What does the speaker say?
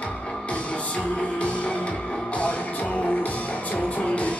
In the city, I'm totally.